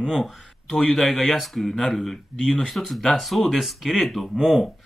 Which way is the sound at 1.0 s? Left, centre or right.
Centre.